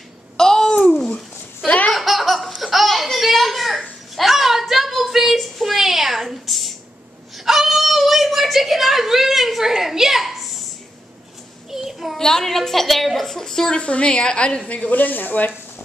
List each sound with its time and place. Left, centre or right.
0.4 s babbling: centre
0.9 s a sound: centre
1.9 s laughter: centre
2.6 s babbling: centre
4.1 s a sound: centre
11.7 s child singing: centre
12.2 s a sound: centre
13.7 s a woman's voice: left
14.7 s speech: left